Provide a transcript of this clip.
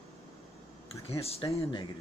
I can't stand negative.